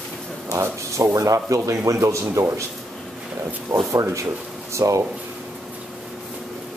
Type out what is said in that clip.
So we're not building windows and doors or furniture. So.